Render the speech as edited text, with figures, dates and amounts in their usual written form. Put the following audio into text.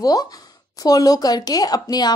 वो फॉलो करके अपने आप।